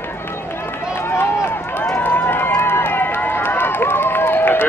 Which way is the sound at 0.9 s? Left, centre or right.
Left.